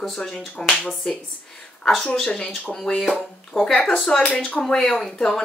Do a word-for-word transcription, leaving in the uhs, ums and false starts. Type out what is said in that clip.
Eu sou gente como vocês. A Xuxa é gente como eu. Qualquer pessoa é gente como eu. Então